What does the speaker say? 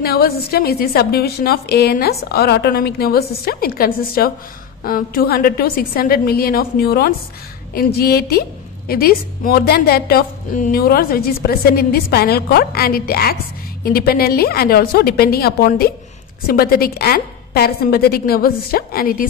Nervous system is the subdivision of ANS or autonomic nervous system. It consists of 200 to 600 million of neurons in GAT. It is more than that of neurons which is present in the spinal cord, and it acts independently and also depending upon the sympathetic and parasympathetic nervous system, and it is